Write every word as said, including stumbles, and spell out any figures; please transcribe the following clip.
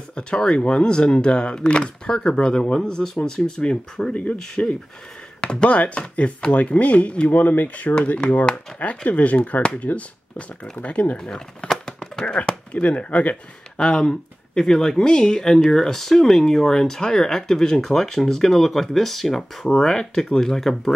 Atari ones and uh, these Parker Brother ones. This one seems to be in pretty good shape. But if, like me, you want to make sure that your Activision cartridges, that's not gonna go back in there now. Get in there. Okay. Um, if you're like me and you're assuming your entire Activision collection is gonna look like this, you know, practically like a